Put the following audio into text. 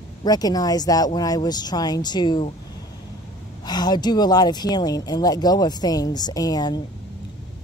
Recognize that when I was trying to do a lot of healing and let go of things and